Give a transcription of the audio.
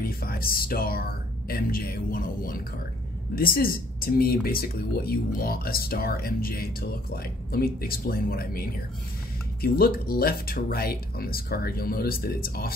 85 star MJ 101 card. This is, to me, basically what you want a star MJ to look like. Let me explain what I mean here. If you look left to right on this card, you'll notice that it's off.